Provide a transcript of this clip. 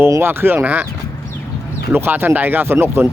งว่าเครื่องนะฮะ ลูกค้าท่านใดก็สนอกสน